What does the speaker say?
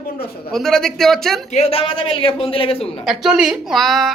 1500। বন্ধুরা দেখতে পাচ্ছেন, কেউ দামাদামি লিগে ফোন দিলে বেচুম না। অ্যাকচুয়ালি।